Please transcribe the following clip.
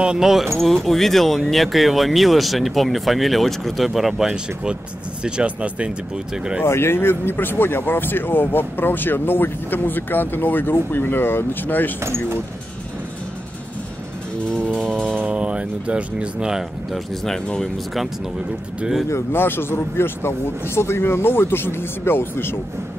Но увидел некоего Милоша, не помню фамилию, очень крутой барабанщик. Вот сейчас на стенде будет играть. А, я имею в виду не про сегодня, а про вообще новые какие-то музыканты, новые группы, именно начинающие. Вот. Ой, ну даже не знаю, новые музыканты, новые группы. Да. Ну, нет, наша, зарубеж, там вот что-то именно новое, то, что для себя услышал.